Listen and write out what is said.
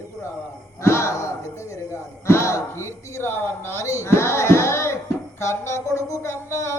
రావాలి, పెద్ద పెరగాలి, కీర్తికి రావన్నా అని కన్న కొడుకు కన్నా.